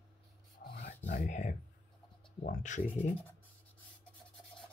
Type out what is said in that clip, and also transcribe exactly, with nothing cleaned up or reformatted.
All right, now you have one tree here.